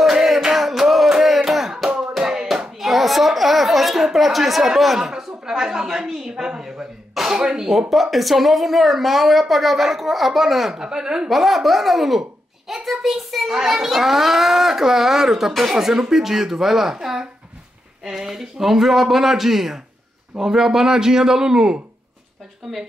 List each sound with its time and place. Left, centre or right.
0.0 s music: centre
1.1 s a sound: centre
2.0 s hands: centre
2.5 s a child's voice: centre
7.9 s speech: centre
10.8 s a child's voice: centre
11.2 s a child's voice: centre